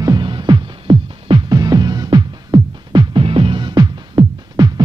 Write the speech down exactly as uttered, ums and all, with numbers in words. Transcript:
(no speech)